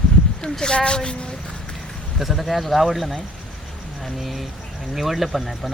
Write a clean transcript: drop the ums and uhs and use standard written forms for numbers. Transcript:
तुमची काय आवड निवड? तसं तर काय अजून आवडलं नाही आणि निवडलं पण नाही, पण.